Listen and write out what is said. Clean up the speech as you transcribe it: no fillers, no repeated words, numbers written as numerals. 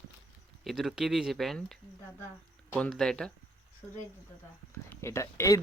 এই দুটো কে দিয়েছে প্যান্ট? দাদা। কোন দাদা এটা? সুরেশ দাদা। এটা এই।